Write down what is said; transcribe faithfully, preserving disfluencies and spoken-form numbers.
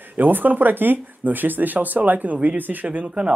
Eu vou ficando por aqui, não esqueça de deixar o seu like no vídeo e se inscrever no canal.